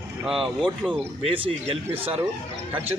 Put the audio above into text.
ఓట్లు వేసి గెలిపిస్తారు. ఖచ్చితంగా.